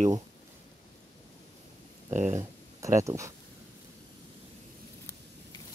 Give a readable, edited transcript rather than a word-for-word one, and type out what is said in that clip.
Kretów.